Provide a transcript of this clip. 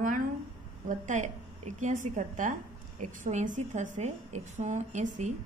99 વત્તા 81 કરતાં 180 થશે. 180.